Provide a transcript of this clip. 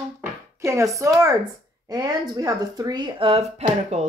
King of Swords. And we have the Three of Pentacles.